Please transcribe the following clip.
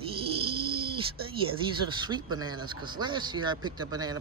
These are the sweet bananas, because last year I picked a banana.